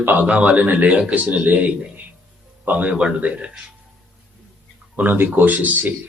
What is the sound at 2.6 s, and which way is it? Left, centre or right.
Speech, right.